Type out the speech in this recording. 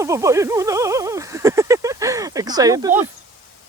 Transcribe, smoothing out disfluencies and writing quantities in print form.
Babain mo na. Excited. Boss!